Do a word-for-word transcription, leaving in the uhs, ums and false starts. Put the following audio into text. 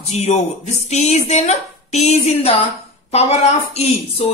zero. This t is then t is in the power of e. So